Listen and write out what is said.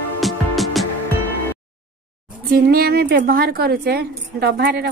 ଚିନି ଆମେ ବ୍ୟବହାର କରୁଛେ ଡଭାରେ।